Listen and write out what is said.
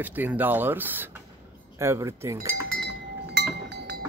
$15, everything.